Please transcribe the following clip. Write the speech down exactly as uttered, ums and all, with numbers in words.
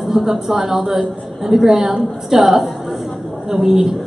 Hookups on all the underground stuff, the weed.